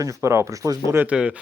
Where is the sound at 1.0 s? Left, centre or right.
Centre.